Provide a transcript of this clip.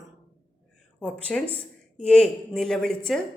Options: A നിലവിളിച്ച്.